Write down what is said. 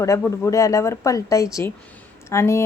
थोड्या बुडबुडे आल्यावर पलटायची आणि.